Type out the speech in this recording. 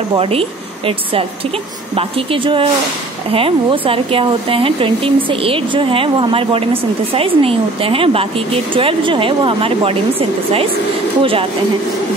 Body itself, ठीक है। बाकी के जो है वो सारे क्या होते हैं, 20 में से 8 जो है वो हमारे बॉडी में सिंथेसाइज नहीं होते हैं, बाकी के 12 जो है वो हमारे बॉडी में सिंथेसाइज हो जाते हैं।